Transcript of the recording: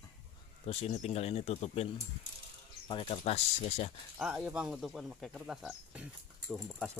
Terus ini tinggal ini tutupin pakai kertas guys ya. Ah, ayo pang tutupin pakai kertas ah. Tuh bekas.